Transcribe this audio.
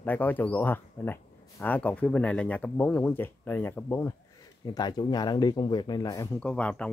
Đây có cái chổi gỗ ha, bên này. Còn phía bên này là nhà cấp 4 nha quý anh chị. Đây là nhà cấp 4 này. Hiện tại chủ nhà đang đi công việc nên là em không có vào trong.